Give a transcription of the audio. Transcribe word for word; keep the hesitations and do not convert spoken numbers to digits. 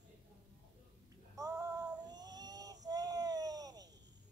Oliveri.